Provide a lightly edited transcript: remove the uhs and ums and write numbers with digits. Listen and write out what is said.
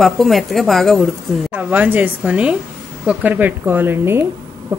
పప్పు మెత్తగా బాగా ఉడుకుతుంది. స్టవ్ ఆన్ చేసుకొని కుక్కర్ పెట్టుకోవాలండి.